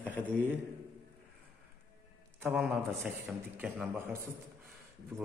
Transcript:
Mətbəxidir. Tavanları da çəkirəm, diqqətlə baxırsınız.